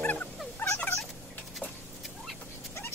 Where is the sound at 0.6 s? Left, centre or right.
Left.